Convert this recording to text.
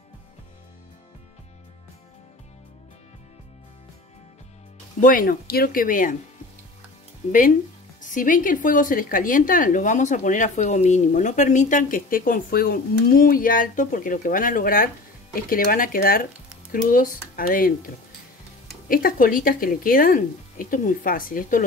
Bueno, quiero que vean. ¿Ven? Si ven que el fuego se les calienta, lo vamos a poner a fuego mínimo. No permitan que esté con fuego muy alto porque lo que van a lograr es que le van a quedar crudos adentro. Estas colitas que le quedan, esto es muy fácil. Esto lo